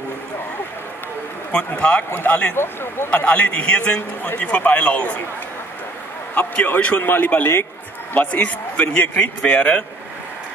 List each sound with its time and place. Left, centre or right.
1.8 s a man's voice: left
2.5 s speech: left
3.1 s a man's voice: left
6.3 s a man's voice: left